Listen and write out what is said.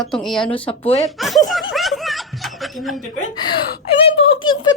Itong iano sa puwet. Bakit yun yung tipid? Ay, may buhok yung puwet.